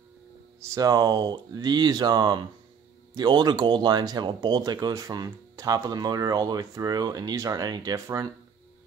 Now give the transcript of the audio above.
So these, the older Goldlines have a bolt that goes from top of the motor all the way through, and these aren't any different.